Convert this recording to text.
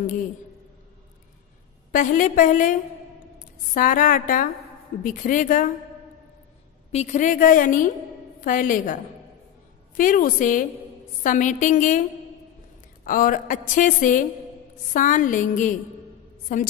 पहले पहले सारा आटा बिखरेगा, बिखरेगा यानी फैलेगा। फिर उसे समेटेंगे और अच्छे से सान लेंगे। समझे?